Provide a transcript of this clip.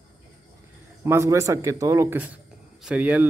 Más gruesa que todo lo que sería